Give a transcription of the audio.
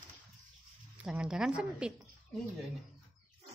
Jangan-jangan sempit. Iya ini.